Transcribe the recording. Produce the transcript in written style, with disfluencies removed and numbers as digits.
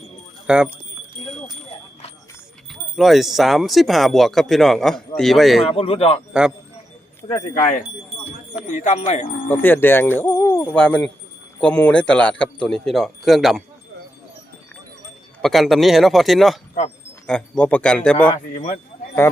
ครับ 135 บวกครับพี่น้อง เอ้า ตีไว้ มาบ่หลุดดอก ครับ ก็จะสิไกล ก็ตีต่ำไว้ ประเภทแดงเนี่ย โอ้ ว่ามันกว่าหมู่ในตลาดครับตัวนี้พี่น้อง เครื่องดำ ประกันตำหนิให้เนาะพ่อทินเนาะ ครับ อ่ะ บ่ประกันแต่บ่ สี่หมื่น ครับ